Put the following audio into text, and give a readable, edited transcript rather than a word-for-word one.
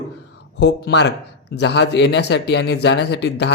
Hope मार्ग जहाज येण्यासाठी आणि जाण्यासाठी 10.